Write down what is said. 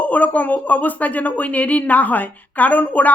ওরকম অবস্থা যেন ওই নেরির না হয়, কারণ ওরা।